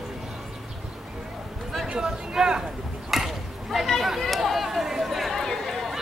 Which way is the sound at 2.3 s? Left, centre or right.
Centre.